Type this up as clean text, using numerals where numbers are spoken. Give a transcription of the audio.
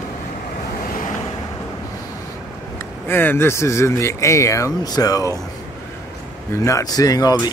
And this is in the AM, so you're not seeing all the